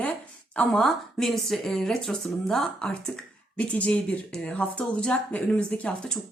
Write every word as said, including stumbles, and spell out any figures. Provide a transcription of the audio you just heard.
Ama Venüs retrosunun da artık biteceği bir hafta olacak ve önümüzdeki hafta çok